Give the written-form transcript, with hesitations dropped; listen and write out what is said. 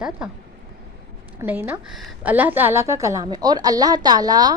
था नहीं ना, अल्लाह ताला का कलाम है। और अल्लाह ताला।